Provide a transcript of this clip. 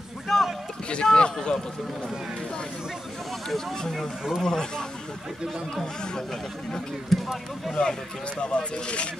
Ti řekneš po zápase. Chudák, ti dostává CD.